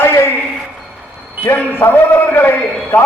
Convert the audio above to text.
என் சகோதரர்களை.